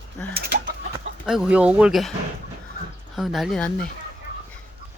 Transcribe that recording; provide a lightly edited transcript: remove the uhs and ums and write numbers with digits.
아이고, 요 오골개. 아유, 난리 났네.